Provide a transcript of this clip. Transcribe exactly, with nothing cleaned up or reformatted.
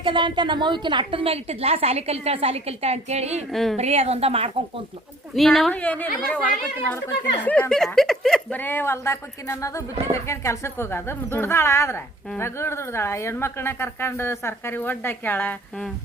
ಅಂತ ನಮ್ಮ ಅವ್ವಕಿನ ಅಟ್ಟದ ಮ್ಯಾಗ ಇಟ್ಟಿದ್ಲ, ಸಾಲಿ ಕಲಿತಾಳ ಸಾಲಿ ಕಲಿತಾಳ ಅಂತೇಳಿ ಬರೀ ಅದೊಂದ ಮಾಡ್ಕೊಂಡ್ ಕುಂತ್ಲು. ನೀನು? ಏನಿಲ್ಲ, ಬರೇ ಹೊಲಕ್ ಹೋಕ್ಕಿನಿ ಹೊಲಕ್ ಹೋಕ್ಕಿನಿ ಅನ್ಕಂತ ಬರೇ ಹೊಲ್ದಾಗ ಹೊಕ್ಕಿನಿ ಅನ್ನೋದು, ಬುತ್ತಿ ಕಟ್ಕೊಂಡ್ ಕೆಲ್ಸಕ್ಕೆ ಹೋಗೋದು. ದುಡ್ದಾಳ ಆದ್ರ ರಗಡ್ ದುಡ್ದಾಳ. ಹೆಣ್ಮಕ್ಳನ್ನ ಕರ್ಕೊಂಡು ಸರ್ಕಾರಿ ಒಡ್ಡ ಹಾಕ್ಯಾಳ.